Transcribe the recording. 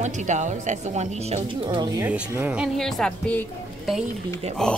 $20. That's the one he showed you earlier. Yes, ma'am. And here's our big baby that we